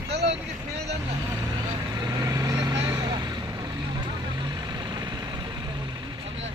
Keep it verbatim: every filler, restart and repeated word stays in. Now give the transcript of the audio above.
চলো ওইদিকে খেয়ে যান না।